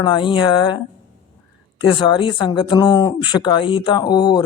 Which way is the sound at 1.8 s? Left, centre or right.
Left.